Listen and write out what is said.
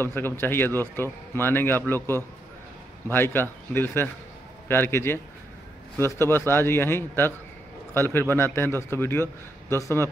कम से कम चाहिए दोस्तों, मानेंगे आप लोग को भाई का दिल से प्यार कीजिए दोस्तों। बस आज यहीं तक, कल फिर बनाते हैं दोस्तों वीडियो। दोस्तों मैं।